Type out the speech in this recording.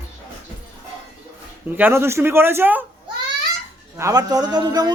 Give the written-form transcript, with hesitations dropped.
তুমি কেন দুষ্টুমি করেছো? আবার তর্ক মুখে।